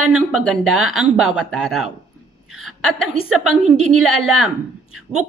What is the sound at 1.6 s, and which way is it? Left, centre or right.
Speech, centre.